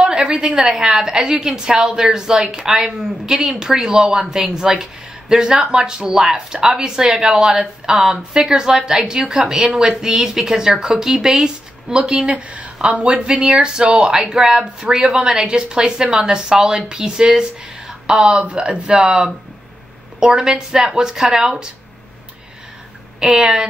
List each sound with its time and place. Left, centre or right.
0.0 s a sound: right
0.6 s a woman's voice: centre
11.4 s a woman's voice: right
20.4 s a woman's voice: centre
23.3 s a woman's voice: centre